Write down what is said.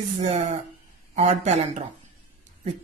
Is odd palindrome.